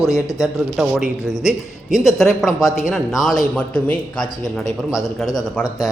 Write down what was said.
ஒரு 8 தேட்டருக்கிட்ட ஓடிக்கிட்டு இருக்குது. இந்த திரைப்படம் பார்த்தீங்கன்னா நாளை மட்டுமே காட்சிகள் நடைபெறும். அதற்கடுத்து அந்த படத்தை